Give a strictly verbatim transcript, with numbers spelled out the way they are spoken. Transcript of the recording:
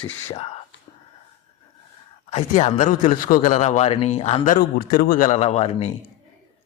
శిష్య. అయితే అందరూ తెలుసుకోగలరా వారిని? అందరూ గుర్తెరుగగలరా వారిని?